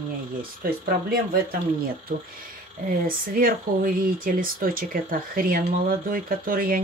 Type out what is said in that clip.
Есть. То есть проблем в этом нету. Сверху вы видите листочек, это хрен молодой, который я